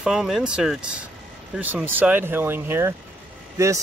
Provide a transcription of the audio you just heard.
Foam inserts. Here's some side hilling here. This